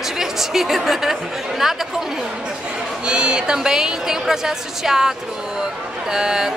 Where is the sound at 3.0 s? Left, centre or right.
Centre.